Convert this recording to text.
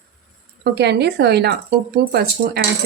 Okay అండి, so ఇలా ఉప్పు పసుపు యాడ్.